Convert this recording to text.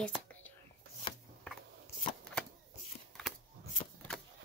It's a good.